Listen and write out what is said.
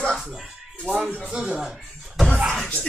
One, two じゃない。